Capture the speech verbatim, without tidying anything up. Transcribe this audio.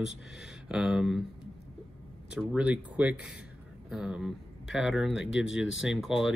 Um, it's a really quick um, pattern that gives you the same quality.